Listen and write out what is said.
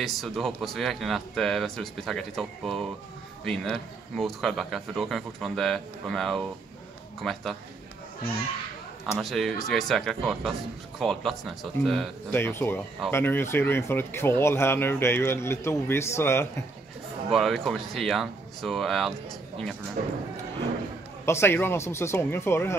Så då hoppas vi verkligen att Västra Husby taggar till topp och vinner mot Skälbacka, för då kan vi fortfarande vara med och komma etta. Annars är ju, vi är säkra kvalplats nu. Så att, Det är ju så, ja. Men nu ser du inför ett kval här nu, det är ju lite oviss sådär. Bara vi kommer till trean så är allt inga problem. Vad säger du annars om säsongen för er här?